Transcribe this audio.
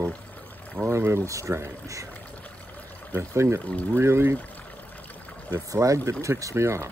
Are a little strange. The thing that really, the flag that ticks me off.